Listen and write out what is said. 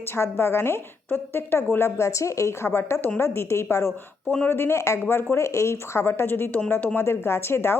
ছাদ বাগানে প্রত্যেকটা গোলাপ গাছে এই খাবারটা তোমরা দিতেই পারো। 15 দিনে একবার করে এই খাবারটা যদি তোমরা তোমাদের গাছে দাও।